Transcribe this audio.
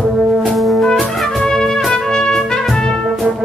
(no speech)